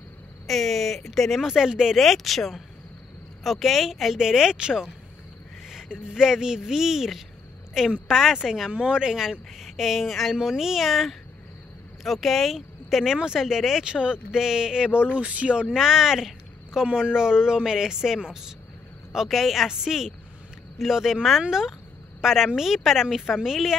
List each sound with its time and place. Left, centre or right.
0.5 s a woman's voice: centre
2.0 s a woman's voice: centre
10.3 s speech: centre
13.8 s a woman's voice: centre
15.7 s a woman's voice: centre
19.1 s a woman's voice: centre